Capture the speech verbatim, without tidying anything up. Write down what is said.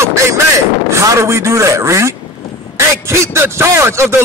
A man. How do we do that? Read. And keep the charge of the